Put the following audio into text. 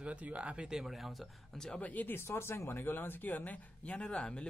यो आफै त्यहीँबाट आउँछ। अनि चाहिँ अब यदि सर्च ऱ्याङ्क भनेको बेलामा चाहिँ के गर्ने, यहाँनिर हामीले।